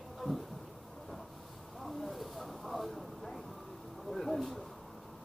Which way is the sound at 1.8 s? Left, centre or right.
Centre.